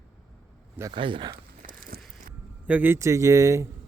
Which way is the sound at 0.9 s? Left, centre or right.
Right.